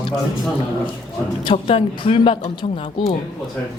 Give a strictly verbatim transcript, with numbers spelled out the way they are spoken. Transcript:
적당히 불맛 엄청 나고.